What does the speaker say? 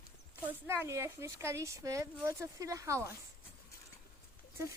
W Poznaniu, jak mieszkaliśmy, było co chwilę hałas. Co